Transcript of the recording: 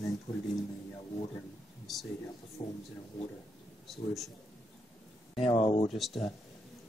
Then put it in the water and see how it performs in a water solution. Now I will just